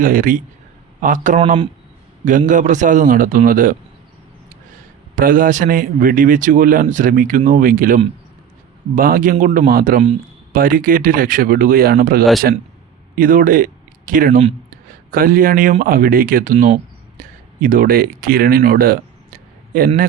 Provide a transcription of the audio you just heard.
കയറി ആക്രമണം ഗംഗാപ്രസാദ് നടത്തുന്നത്. പ്രകാശനെ വെടിവെച്ചു കൊല്ലാൻ ശ്രമിക്കുന്നുവെങ്കിലും ഭാഗ്യം കൊണ്ട് മാത്രം പരിക്കേറ്റ് രക്ഷപ്പെടുകയാണ് പ്രകാശൻ. ഇതോടെ കിരണും കല്യാണിയും അവിടേക്കെത്തുന്നു. ഇതോടെ കിരണിനോട് എന്നെ